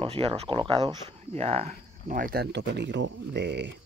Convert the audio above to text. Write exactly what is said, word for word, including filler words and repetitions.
Los hierros colocados ya no hay tanto peligro de,